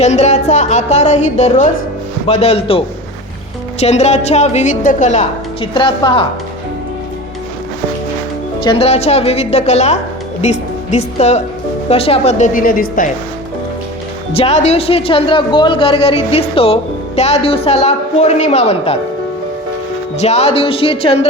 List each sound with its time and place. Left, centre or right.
0.0 s speech: left
5.7 s speech: centre
8.6 s speech: left
14.3 s speech: left
20.1 s speech: left